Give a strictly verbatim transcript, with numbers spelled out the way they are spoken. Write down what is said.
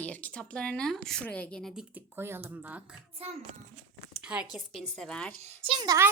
Hayır, kitaplarını şuraya gene dik dik koyalım bak. Tamam. Herkes beni sever. Şimdi.